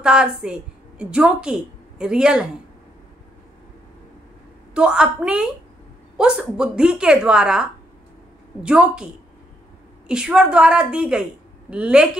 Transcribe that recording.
अवतार से जो कि रियल हैं, तो अपनी उस बुद्धि के द्वारा जो कि ईश्वर द्वारा दी गई, लेकिन।